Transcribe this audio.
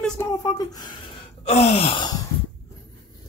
This motherfucker. Oh.